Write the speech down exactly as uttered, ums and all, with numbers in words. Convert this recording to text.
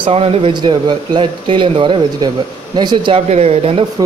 Seven வந்து vegetable, like ட்ரீலேருந்து வர vegetable. Next chapter eight வந்து.